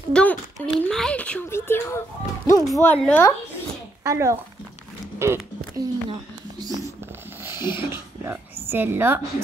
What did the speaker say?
Donc, mais Maël, je suis en vidéo. Donc voilà. Alors, celle-là.